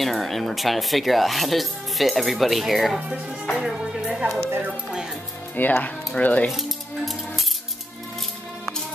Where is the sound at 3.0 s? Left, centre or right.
Centre.